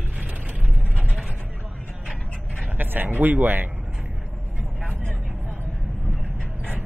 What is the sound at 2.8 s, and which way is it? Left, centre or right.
Speech, right.